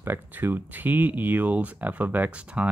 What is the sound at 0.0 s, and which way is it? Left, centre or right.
Speech, right.